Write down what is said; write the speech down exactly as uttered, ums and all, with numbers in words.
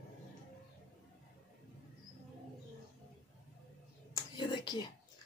ये देखिए।